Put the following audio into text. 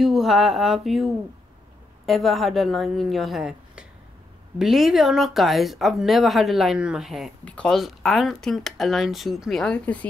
Have you ever had a line in your hair? Believe it or not, guys, I've never had a line in my hair because I don't think a line suits me. As you can see,